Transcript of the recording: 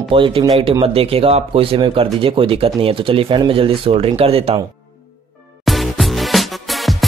Positive negative मत देखिएगा, आप कोई से में कर दीजिए, कोई दिक्कत नहीं है। तो चलिए फ्रेंड मैं जल्दी सोल्डरिंग कर देता हूँ।